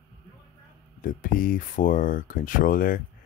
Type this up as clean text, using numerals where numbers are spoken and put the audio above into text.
The P for controller.